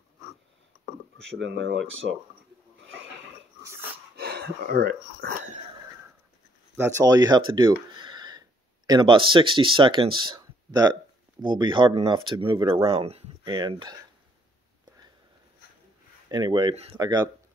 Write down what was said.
Push it in there like so. All right. That's all you have to do. In about 60 seconds, that will be hard enough to move it around. And anyway, I got